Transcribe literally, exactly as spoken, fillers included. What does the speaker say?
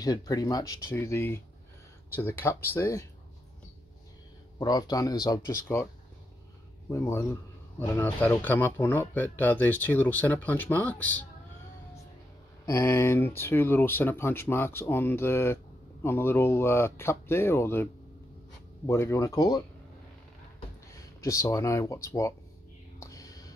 Pretty much to the to the cups there. What I've done is I've just got, where am I? I don't know if that'll come up or not, but uh, there's two little center punch marks and two little center punch marks on the on the little uh, cup there, or the whatever you want to call it, just so I know what's what.